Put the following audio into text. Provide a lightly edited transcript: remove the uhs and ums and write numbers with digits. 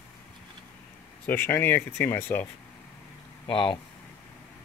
So shiny I could see myself. Wow.